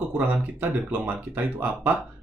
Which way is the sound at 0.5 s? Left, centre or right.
Right.